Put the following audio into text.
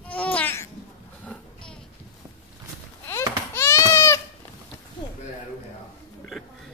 Hvad er du her?